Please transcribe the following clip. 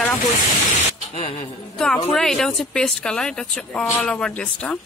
তো আপুরা, এটা হচ্ছে পেস্ট কালার, এটা হচ্ছে অল ওভার ড্রেসটা।